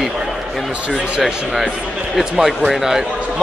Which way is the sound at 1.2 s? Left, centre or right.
Centre.